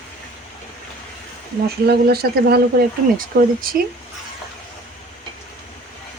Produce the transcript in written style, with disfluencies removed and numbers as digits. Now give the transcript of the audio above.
মশলাগুলোর সাথে ভালো করে একটু মিক্স করে দিচ্ছি।